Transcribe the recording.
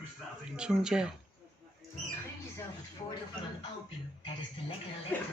İkinci əl. Gun jezelf het voordeel van een Alpine tijdens de lekkere lente.